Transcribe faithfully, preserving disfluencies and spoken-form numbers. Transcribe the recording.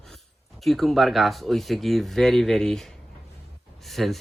Cucumber গাছ হইছে কি very very.